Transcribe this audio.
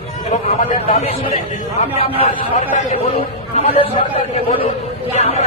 এবং আমাদের দাবি শুনে আপনি আপনার সরকারকে বলুন, আমাদের সরকারকে বলুন যে আমরা।